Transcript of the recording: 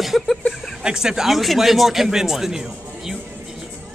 Except I was way more convinced than you.